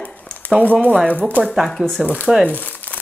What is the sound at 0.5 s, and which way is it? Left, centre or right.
Speech, centre.